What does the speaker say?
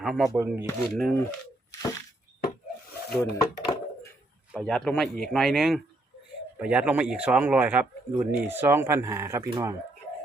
เอามาเบิ่งอีกรุ่นหนึ่ง รุ่น ประหยัดลงมาอีกหน่อยนึง ประหยัดลงมาอีก200ครับ รุ่นนี้2,500ครับพี่น้อง